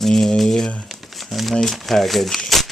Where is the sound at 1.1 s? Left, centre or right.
Centre.